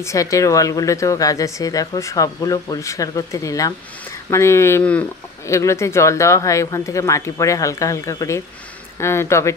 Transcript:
সাইডের ওয়ালগুলোতেও গাছ আছে। দেখো সবগুলো পরিষ্কার করতে নিলাম, মানে এগুলোতে জল দেওয়া হয়, ওখান থেকে মাটি পড়ে হালকা হালকা করে টবে।